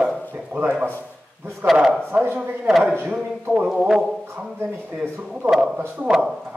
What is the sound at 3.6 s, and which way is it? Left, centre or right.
Speech, centre.